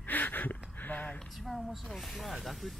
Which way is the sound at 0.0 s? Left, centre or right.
Left.